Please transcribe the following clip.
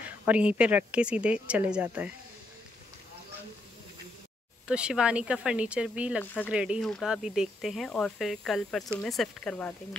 और यहीं पे रख के सीधे चले जाता है। तो शिवानी का फर्नीचर भी लगभग रेडी होगा, अभी देखते हैं और फिर कल परसों में शिफ्ट करवा देंगे।